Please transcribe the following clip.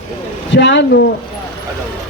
Chano.